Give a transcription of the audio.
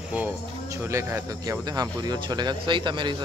वो छोले खाए, तो क्या बोलते हैं, हाँ पूरी और छोले खाए, तो सही था मेरे हिसाब।